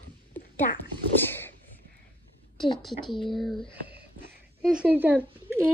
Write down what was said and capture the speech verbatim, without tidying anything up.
That. Do, do, do. This is a